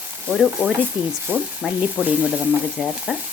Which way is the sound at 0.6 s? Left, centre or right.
Centre.